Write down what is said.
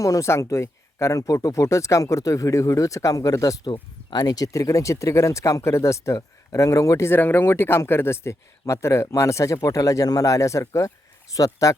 म्हणून सांगतोय, कारण फोटो फोटोच काम करतो, व्हिडिओ व्हिडिओचं काम करत असतो आणि चित्रीकरण चित्रीकरणच काम करत असतं, रंगरंगोटीचं रंगरंगोटी काम करत असते. मात्र माणसाच्या पोटाला जन्माला आल्यासारखं स्वतः.